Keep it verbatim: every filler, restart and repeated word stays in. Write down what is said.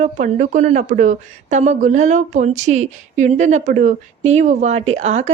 పండుకొనున్నప్పుడు, తమ గుహలలో పొంచి యుండునప్పుడు నీవు వాటి ఆకలి.